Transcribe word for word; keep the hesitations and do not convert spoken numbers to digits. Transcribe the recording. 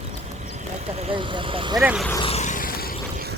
અત્યારે જઈ છે આપણા ઘરે મિત્રો.